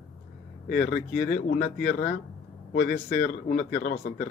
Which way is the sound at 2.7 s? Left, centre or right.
Left.